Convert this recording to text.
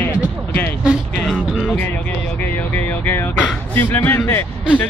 Ok. Simplemente te